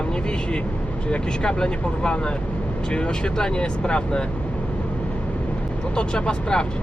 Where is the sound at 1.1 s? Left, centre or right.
Left.